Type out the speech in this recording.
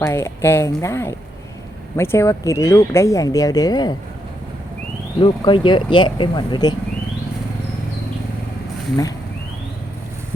ไปแกงได้ ไม่ใช่ว่ากินลูกได้อย่างเดียวเด้อ ลูกก็เยอะแยะไปหมดเลยดิ เห็นไหม?